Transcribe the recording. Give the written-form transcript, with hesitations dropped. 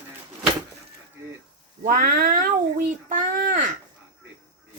ว้าว วีต้า